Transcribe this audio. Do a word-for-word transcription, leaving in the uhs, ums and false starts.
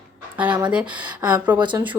আর আমাদের প্রবচন।